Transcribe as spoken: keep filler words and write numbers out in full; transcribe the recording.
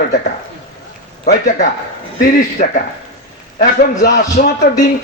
টাকা। কয় টাকা? তিরিশ টাকা। এখন যাওয়ার সময় তো ডিম।